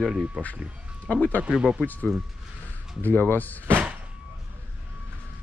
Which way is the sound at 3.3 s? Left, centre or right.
Left.